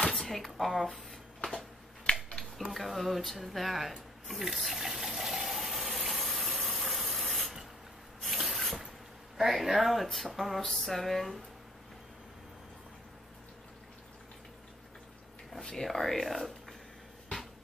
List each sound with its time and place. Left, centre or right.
0.0 s a sound: centre
0.7 s speech: centre
1.4 s a sound: centre
2.1 s scissors: left
2.7 s speech: centre
3.3 s water: centre
6.6 s spray: centre
8.2 s a sound: centre
9.4 s speech: centre
15.6 s speech: centre